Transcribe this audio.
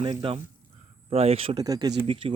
অনেক দাম, প্রায় 100 টাকা কেজি বিক্রি।